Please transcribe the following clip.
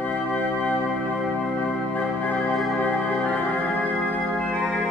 (no speech)